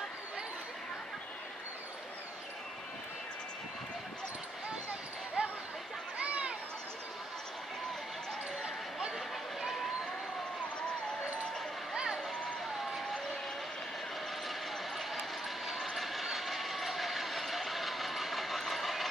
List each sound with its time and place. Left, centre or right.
5.4 s a sound: right
11.9 s vehicle: centre
15.0 s vehicle: centre